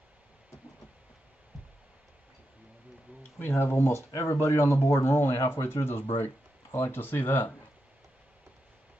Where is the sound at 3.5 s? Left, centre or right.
Left.